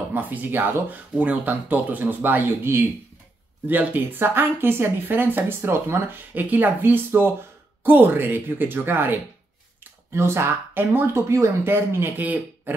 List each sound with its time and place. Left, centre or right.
0.1 s speech: right
11.2 s speech: right